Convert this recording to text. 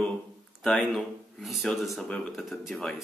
Тайну несет за собой вот этот девайс.